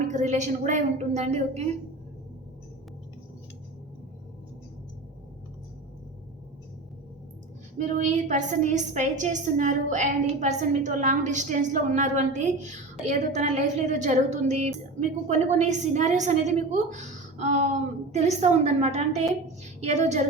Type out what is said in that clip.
Relation కూడా ఉంటుందండి. Okay, మీరు ఈ పర్సన్ని స్పై చేస్తున్నారు అండ్ ఈ పర్సన్ మీతో లాంగ్ డిస్టెన్స్లో ఉన్నారు అంటే ఏదో తన లైఫ్లో ఏదో జరుగుతుంది. మీకు కొన్ని కొన్ని సినారియోస్ అనేది మీకు తెలుస్తూ ఉందన్నమాట. అంటే ఏదో.